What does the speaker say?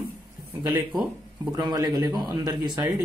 गले को, बुकरम वाले गले को अंदर की साइड।